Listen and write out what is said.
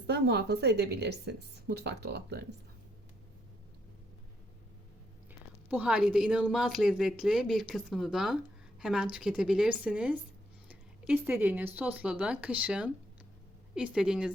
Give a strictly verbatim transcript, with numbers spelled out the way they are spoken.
Muhafaza edebilirsiniz mutfak dolaplarınızda. Bu haliyle inanılmaz lezzetli, bir kısmını da hemen tüketebilirsiniz. İstediğiniz sosla da kışın istediğiniz